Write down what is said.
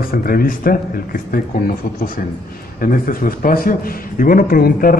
Esta entrevista, el que esté con nosotros en este su espacio. Y bueno, preguntar.